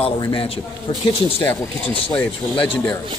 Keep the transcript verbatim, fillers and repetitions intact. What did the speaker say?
Lalaurie Mansion. Her kitchen staff were kitchen slaves, were legendary.